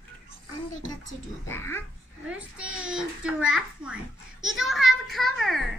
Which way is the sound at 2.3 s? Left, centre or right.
Centre.